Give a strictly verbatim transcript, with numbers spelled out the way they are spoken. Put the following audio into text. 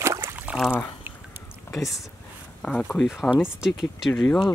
Guys, খুবই ফানিস্টিক একটি revolver.